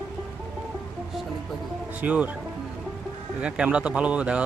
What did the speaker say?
শালিক পাখি। শিওর? এখানে ক্যামেরা তো ভালোভাবে দেখা।